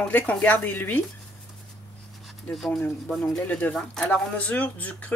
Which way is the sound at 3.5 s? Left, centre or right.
Left.